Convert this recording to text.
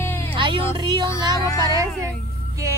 Hay un río, un lago parece, que